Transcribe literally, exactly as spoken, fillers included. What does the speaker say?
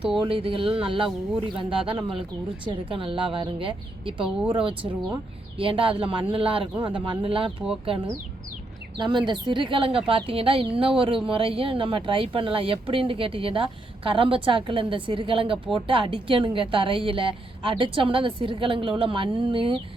தோல் இதுகள்லாம் நல்லா ஊறி வந்தால் தான் நம்மளுக்கு உரிச்சு எடுக்க நல்லா வருங்க. இப்போ ஊற வச்சுருவோம். ஏன்டா அதில் மண்ணெல்லாம் இருக்கும், அந்த மண்ணெல்லாம் போக்கணும். நம்ம இந்த சிறுகிழங்கை பார்த்தீங்கன்னா இன்னும் ஒரு முறையும் நம்ம ட்ரை பண்ணலாம். எப்படின்னு கேட்டிங்கன்னா, கரம்பச்சாக்கில் இந்த சிறுகிழங்கை போட்டு அடிக்கணுங்க. தரையில் அடித்தோம்னா அந்த சிறுகிழங்குல உள்ள மண்.